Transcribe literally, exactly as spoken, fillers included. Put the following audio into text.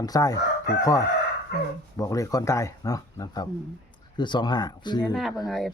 ไส้ผูกข้อ บอกเลขก่อนตายเนาะนะครับ อืม คือสองห้า พิจารณาเบิ่งเอา